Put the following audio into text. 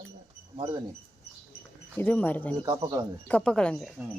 மருதணி. இது மருதணி. இது கப்பக்கிழங்கு. கப்பக்கிழங்கு.